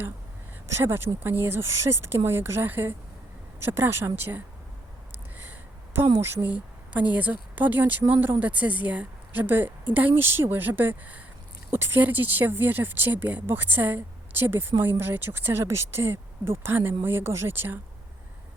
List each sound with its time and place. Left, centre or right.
0.8 s a woman's voice: right
5.4 s a sound: right
6.5 s a woman's voice: centre